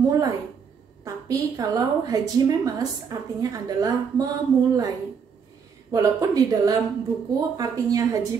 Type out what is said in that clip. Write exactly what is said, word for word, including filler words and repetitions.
Mulai. Tapi kalau hajimemasu artinya adalah memulai. Walaupun di dalam buku artinya haji.